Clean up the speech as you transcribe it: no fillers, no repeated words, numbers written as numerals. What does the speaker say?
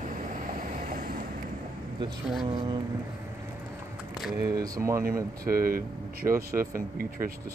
This one is a monument to Joseph and Beatrice de